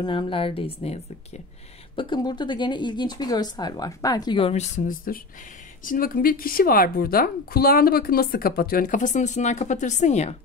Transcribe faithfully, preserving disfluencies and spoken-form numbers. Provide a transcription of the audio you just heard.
Dönemlerdeyiz ne yazık ki. Bakın burada da gene ilginç bir görsel var. Belki görmüşsünüzdür. Şimdi bakın bir kişi var burada. Kulağını bakın nasıl kapatıyor. Hani kafasının üstünden kapatırsın ya.